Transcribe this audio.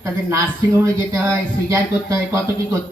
তাদের নার্সিংহোমে যেতে হয়, সিজার করতে হয়, কত কি করতে।